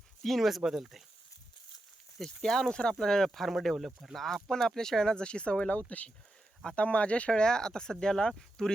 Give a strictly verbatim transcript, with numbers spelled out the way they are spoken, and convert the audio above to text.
तीन वेळेस बदलतं आहे. त्यानुसार आपलं फार्म डेव्हलप करणं. आपण आपल्या शेळ्यांना जशी सवय लावू तशी. आता माझ्या शेळ्या आता सध्याला तुरी.